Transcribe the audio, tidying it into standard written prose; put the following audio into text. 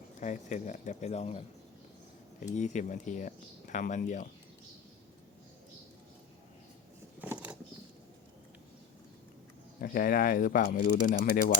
ใกล้เสร็จแล้วเดี๋ยวไปลองกัน จะ20 นาทีแล้วทำอันเดียว ใช้ได้หรือเปล่าไม่รู้ด้วยนะไม่ได้วัด